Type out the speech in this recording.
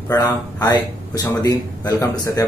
प्रणाम, हाय, खुशामदीन, welcome to Satya.